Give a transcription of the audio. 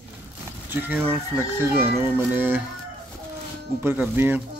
Chicken और फ्लेक्से जो है ना वो मैंने ऊपर कर दिए हैं।